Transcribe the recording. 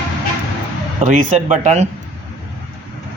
Reset button.